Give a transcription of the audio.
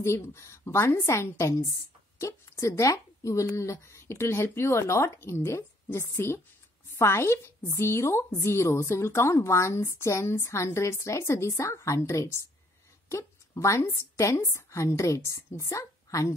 The ones and tens. Okay, so that it will help you a lot in this. Just see 5 0 0. So we'll count ones, tens, hundreds, right? So these are hundreds. Okay, ones, tens, hundreds. These are hundreds.